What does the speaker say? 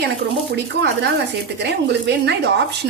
எனக்கு ரொம்ப பிடிக்கும், அதனால நான் சேர்த்துக்கிறேன். உங்களுக்கு வேணும்னா இது ஆப்ஷனல்.